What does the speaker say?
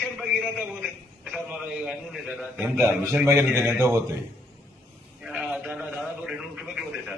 Machine Bhagiratha పోతాయి sir, మన అన్ని ఉన్నాయి సార్. ఎంత మిషన్ భగీరథకి ఎంత పోతాయి? దాంట్లో దాదాపు 2-3 కిలోమీటర్లు పోతాయి సార్.